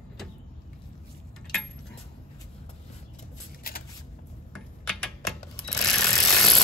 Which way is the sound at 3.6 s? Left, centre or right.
Left.